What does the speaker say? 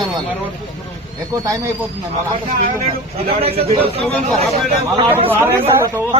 ఎక్కువ టైం అయిపోతుంది.